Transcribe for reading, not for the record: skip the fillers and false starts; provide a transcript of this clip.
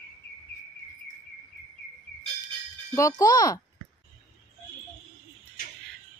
गएको?